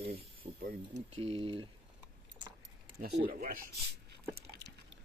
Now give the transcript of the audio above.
Faut pas le goûter. Merci. Oh la vache.